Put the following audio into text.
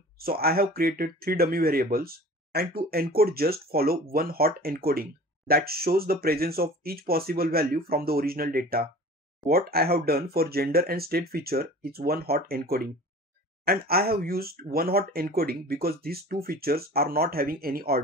So I have created three dummy variables, and to encode just follow one hot encoding that shows the presence of each possible value from the original data. What I have done for gender and state feature is one hot encoding. And I have used one hot encoding because these two features are not having any order.